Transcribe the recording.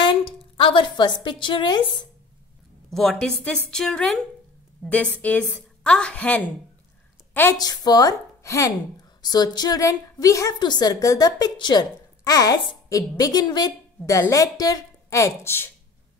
And our first picture is, what is this, children? This is a hen. H for hen. So children, we have to circle the picture as it begins with the letter H.